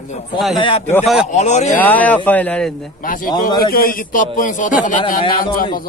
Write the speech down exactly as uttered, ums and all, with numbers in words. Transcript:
Sotmayapti. Olavering. Yo'q, yo'q, qo'ylar endi. Mana shu ikkovi ikkovi yigit topib qo'ying, savdo qilayotgandan.